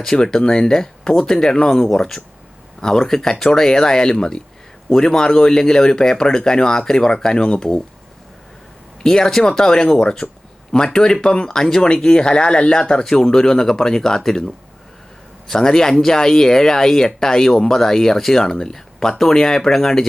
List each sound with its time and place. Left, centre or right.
0.2 s speech: centre
9.0 s speech: centre